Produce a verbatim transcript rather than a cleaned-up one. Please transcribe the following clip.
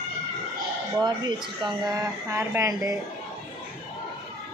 Barbie வச்சுருக்காங்க, hair band.